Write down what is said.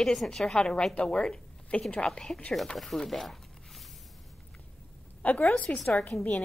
Isn't sure how to write the word, they can draw a picture of the food there. A grocery store can be an